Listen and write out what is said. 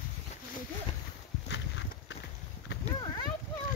No, I tell.